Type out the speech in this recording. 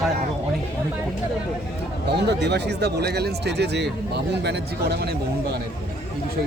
আরও অনেক অনেক করতে পারে। তখন তো দেবাশিস দা বলে গেলেন স্টেজে যে বাবুন ব্যানার্জি করা মানে মোহনবাগানের করা, এই বিষয়ে।